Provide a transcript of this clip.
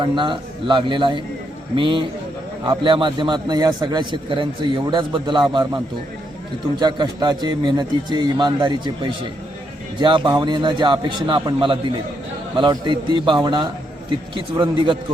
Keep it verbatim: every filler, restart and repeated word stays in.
लोकांना लागलेला आहे. मी आपल्या माध्यमातून या सगळ्या शेतकऱ्यांचं एवढ्याचबद्दल आभार मानतो की तुमच्या कष्टाचे, मेहनतीचे, इमानदारीचे पैसे ज्या भावनेनं, ज्या अपेक्षेनं आपण मला दिलेत, मला वाटते ती भावना तितकीच वृद्धिंगत.